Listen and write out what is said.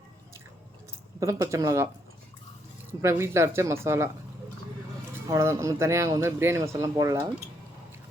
அப்புறம் பச்சை மிளகா, அப்புறம் வீட்டில் அரைச்ச மசாலா, அவ்வளோதான். நம்ம தனியாக வந்து பிரியாணி மசாலாம் போடலாம்.